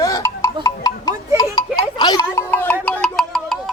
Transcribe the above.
문재인 개새끼. 아이고 아이고 아이고.